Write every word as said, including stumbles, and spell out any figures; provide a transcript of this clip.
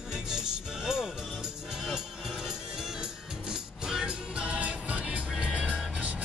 Whoa.